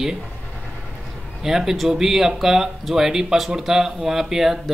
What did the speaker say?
यहाँ पे जो भी आपका जो आईडी पासवर्ड था वहाँ पे।